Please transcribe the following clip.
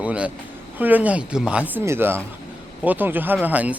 때문에 훈련량이 더 많습니다. 보통 좀 하면 한